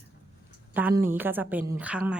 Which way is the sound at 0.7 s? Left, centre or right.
Centre.